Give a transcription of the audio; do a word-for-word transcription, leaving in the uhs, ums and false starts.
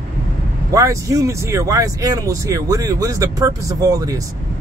Why is humans here? Why is animals here? What is, what is the purpose of all of this?